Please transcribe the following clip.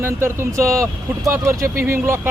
नंतर तुमचं फुटपाथवरचे paving block.